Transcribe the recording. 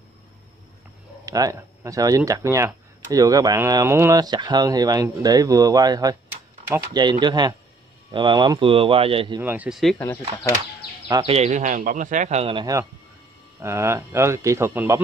Đấy, nó sẽ dính chặt với nhau. Ví dụ các bạn muốn nó chặt hơn thì bạn để vừa qua thôi, móc dây lên trước ha, rồi bạn bấm vừa qua dây thì bạn sẽ siết thì nó sẽ chặt hơn. Đó, cái dây thứ hai mình bấm nó sát hơn rồi này, thấy không? Đó kỹ thuật mình bấm.